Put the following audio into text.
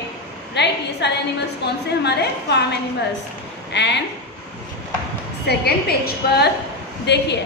Right. ये सारे animals कौन से हमारे farm animals. And second page पर देखिए।